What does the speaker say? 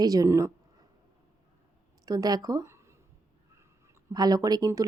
জন্য। তো দেখো ভালো করে কিন্তু।